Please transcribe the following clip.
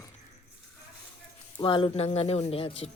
వాళ్ళు ఉండంగానే ఉండే ఆ చెట్టు.